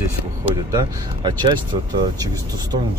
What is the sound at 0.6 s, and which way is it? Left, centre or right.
Speech, centre.